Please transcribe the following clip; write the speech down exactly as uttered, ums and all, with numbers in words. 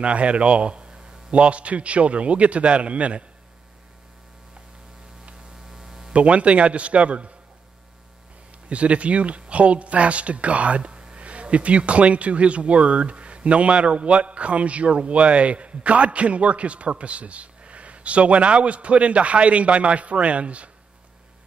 I had it all. Lost two children. We'll get to that in a minute. But one thing I discovered is that if you hold fast to God, if you cling to His Word, no matter what comes your way, God can work His purposes. So when I was put into hiding by my friends,